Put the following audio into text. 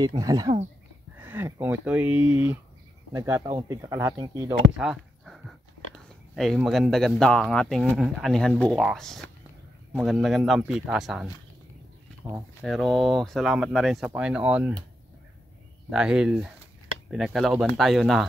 Nga lang. Kung ito'y nagkataong tigkakalahating kilo ang isa, ay maganda-ganda ang ating anihan bukas. Maganda-ganda ang pitasan. Oh, pero salamat na rin sa Panginoon dahil pinagkalooban tayo na.